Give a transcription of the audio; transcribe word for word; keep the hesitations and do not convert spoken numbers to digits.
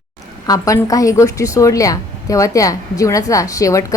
आपण काही गोष्टी सोडल्या तेव्हा त्या जीवनाचा शेवट.